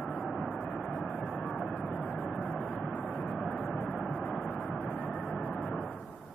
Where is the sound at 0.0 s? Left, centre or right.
Centre.